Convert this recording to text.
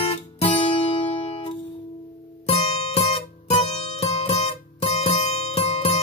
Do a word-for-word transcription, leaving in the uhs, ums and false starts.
(no speech)